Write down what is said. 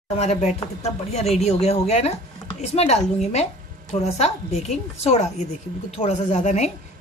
हमारा बैटर कितना बढ़िया रेडी हो गया है ना। इसमें डाल दूंगी मैं थोड़ा सा बेकिंग सोडा। ये देखिए, बिल्कुल थोड़ा सा, ज़्यादा नहीं।